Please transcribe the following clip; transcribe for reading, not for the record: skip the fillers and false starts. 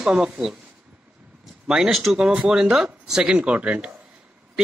Comma 4, minus 2 comma 4 in the second quadrant.